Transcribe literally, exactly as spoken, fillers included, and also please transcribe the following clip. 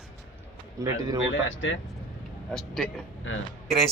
ಇಟ್ಟಿದ್ದೀನಿ ಊಟ. ಅಷ್ಟೇ. ಅಷ್ಟೇ. ರೈಸ್.